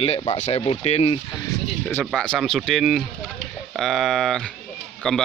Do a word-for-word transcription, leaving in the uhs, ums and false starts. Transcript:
Pak Saipudin, Pak Samsudin eh, kembali.